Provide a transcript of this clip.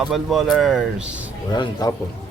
Ballers. Wala nang tapon.